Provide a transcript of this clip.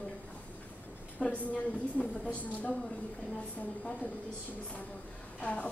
Про визнання недійсним іпотечного договору від 13.05.2010.